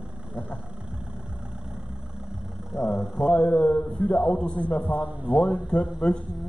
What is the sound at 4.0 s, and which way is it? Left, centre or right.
Speech, left.